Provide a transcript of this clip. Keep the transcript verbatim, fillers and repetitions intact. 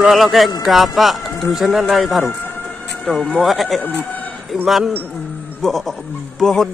আপোনালোকে গা পা ধুইছেনে নাই বাৰু? তো মই ইমান ব- বহুত।